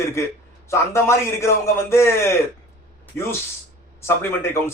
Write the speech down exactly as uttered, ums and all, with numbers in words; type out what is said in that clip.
இருக்கு. ஸோ அந்த மாதிரி இருக்கிறவங்க வந்து யூஸ் சப்ளிமெண்டரி.